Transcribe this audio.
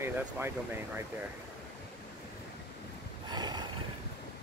Hey, that's my domain right there.